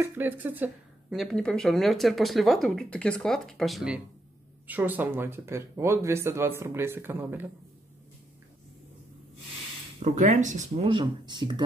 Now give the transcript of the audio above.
Клеит, кстати, мне бы не помешало. У меня теперь после ваты вот тут такие складки пошли. Что со мной теперь? Вот 220 рублей сэкономили. Ругаемся с мужем всегда.